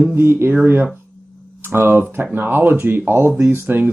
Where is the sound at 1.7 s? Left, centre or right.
Right.